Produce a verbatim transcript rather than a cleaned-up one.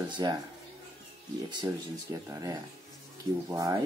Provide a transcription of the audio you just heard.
ꯁꯦ ꯑꯦꯛꯁꯦꯂꯔꯦꯁꯟ ꯀꯌꯥ ꯇꯥꯔꯦ? Q by.